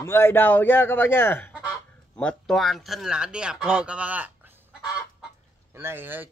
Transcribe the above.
10 đầu nhá các bác nhá. Mà toàn thân lá đẹp thôi các bác ạ. Cái này.